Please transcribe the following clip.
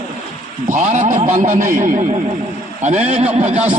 భారత్ బంద్ని అనేక ప్రజా.